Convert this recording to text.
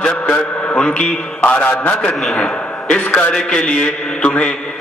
जप कर उनकी आराधना करनी है। इस कार्य के लिए तुम्हें।